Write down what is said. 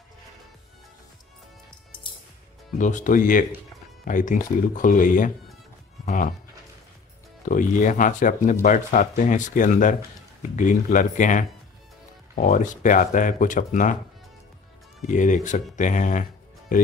दोस्तों ये I think seal खुल गई है। हाँ, तो ये यहाँ से अपने बड्स आते हैं, इसके अंदर ग्रीन कलर के हैं और इस पे आता है कुछ अपना, ये देख सकते हैं।